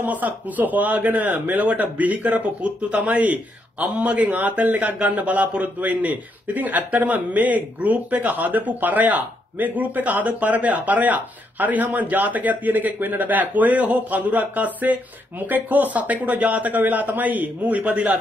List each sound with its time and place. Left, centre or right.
0.0 s a man's voice: right